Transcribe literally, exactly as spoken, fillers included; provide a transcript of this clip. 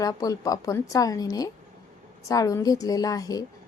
Pulp आपण चाळणीने चाळून घेतलेला आहे.